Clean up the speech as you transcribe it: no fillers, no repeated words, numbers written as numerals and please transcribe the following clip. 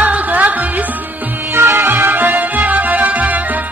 Αγαπήσει.